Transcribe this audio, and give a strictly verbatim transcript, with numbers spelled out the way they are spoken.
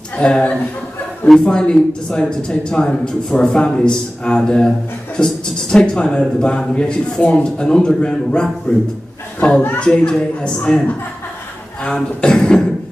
Um, we finally decided to take time to, for our families and uh, just to, to take time out of the band. We actually formed an underground rap group called J J S N. And